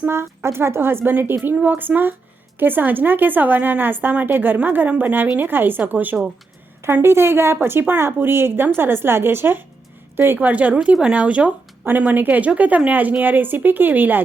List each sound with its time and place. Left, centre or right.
0.1 s speech: right
7.0 s speech: right
10.3 s speech: right